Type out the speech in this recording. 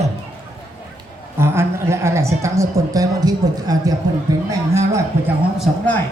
อันแหละสตางค์หื้อเปิ้นตวย บางทีเปิ้น เดี๋ยวเปิ้นเป๋นแบงค์ 500 เปิ้นจะฮอม 200